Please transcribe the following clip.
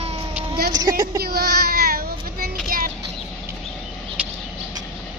जब ट्रेन की वो पता नहीं क्या।